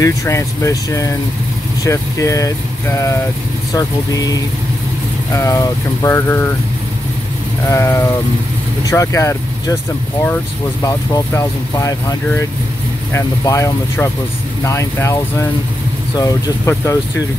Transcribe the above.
New transmission, shift kit, CircleDi, converter. The truck had just in parts was about $12,500, and the buy on the truck was $9,000. So just put those two